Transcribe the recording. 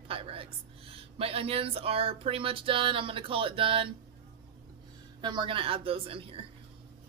Pyrex. My onions are pretty much done. I'm going to call it done. And we're going to add those in here.